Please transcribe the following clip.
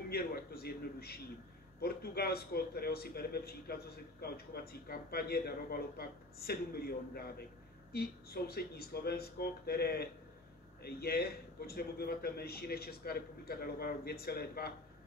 Průměru, ať to zjednoduším. Portugalsko, kterého si bereme příklad, co se týká očkovací kampaně, darovalo pak 7 milionů dávek. I sousední Slovensko, které je počtem obyvatel menší než Česká republika, darovalo 2,2.